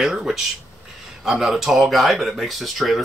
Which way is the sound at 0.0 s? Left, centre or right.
Centre.